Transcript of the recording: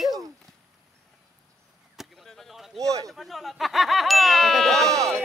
Woi.